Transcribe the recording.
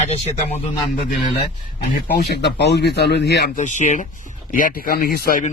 माझ्या शेतामधून अंदाज दिलेला आहे आणि हे पाहू शकता, पाऊस बी चालू आहे. हे आमचं शेड, या ठिकाणी ही सोयाबीन.